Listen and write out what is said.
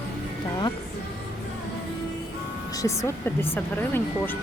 Так. 650 гривень коштує.